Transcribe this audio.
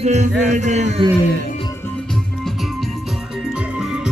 Jayendra, Jayendra.